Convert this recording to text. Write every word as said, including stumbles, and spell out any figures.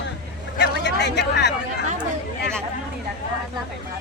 เจ้ามันอยากได้จักภาพ ไหนล่ะ